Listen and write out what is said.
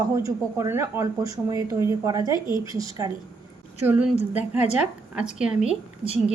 সহজ উপকরণে অল্প সময়ে তৈরি করা যায় এই ফিশ কারি। চলুন দেখা যাক আজকে আমি ঝিঙে।